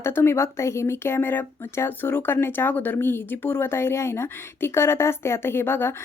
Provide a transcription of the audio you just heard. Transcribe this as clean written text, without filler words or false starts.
आता तुम्ही बघताय, हे मी कॅमेराच्या सुरू करण्याच्या अगोदर मी ही जी पूर्वतयारी आहे ना ती करत असते. आता हे बघा.